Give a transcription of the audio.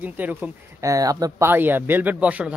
কিন্তু এরকম আপনার ভেলভেট বসানো।